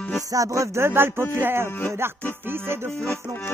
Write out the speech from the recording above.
Il s'abreuve de bals populaires, peu d'artifice et de flonflon.